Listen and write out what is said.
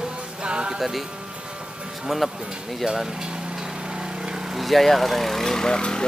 Ini kita di Sumenep ini. Ini jalan Wijaya katanya. Ini banyak.